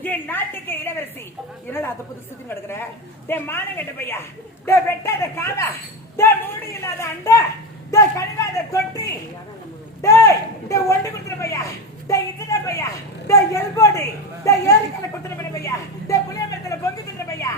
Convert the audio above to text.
என் நாட்டுக்கு இளவரசி. என்னடா அதை புது சுத்தி கிடக்குற? டே மானம் கெட்ட பையா, டே வெட்டாத காவா, டே மூடி இல்லாத அண்டா, டே கழுவாத தொட்டி, டேய் டே ஒண்டு குத்துற பையா, டே இத்துற பையா, டே எல்போடு, டே ஏரிக்கல குத்துற பையா, டே புளிய மரத்துல பொங்கி தின்ற பையா.